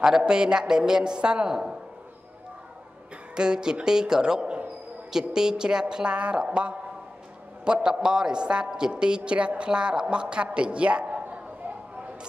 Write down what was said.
អរពេលអ្នកដែលមានសិល គឺជាទីគោរព ជាទីជ្រះថ្លារបស់ពុទ្ធបរិស័ទ ជាទីជ្រះថ្លារបស់ខត្តយៈ។